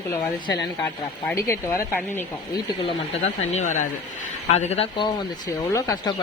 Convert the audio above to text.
வந்துச்சா இல்லைன்னு காட்டுறேன். படிக்கட்டு வர தண்ணி நிற்கும், வீட்டுக்குள்ளே மட்டும் தான் தண்ணி வராது. அதுக்கு தான் கோவம் வந்துச்சு. எவ்வளோ கஷ்டப்பட்டு.